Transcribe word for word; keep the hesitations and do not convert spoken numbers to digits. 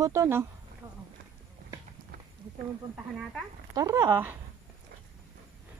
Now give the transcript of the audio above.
Ito, no? Oo. Gusto mong puntahan natin? Tara.